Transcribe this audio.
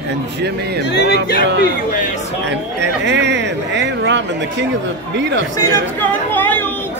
And Jimmy and Barbara. Me, you asshole. And Ann Rotman, the king of the meetups. Meetups gone wild.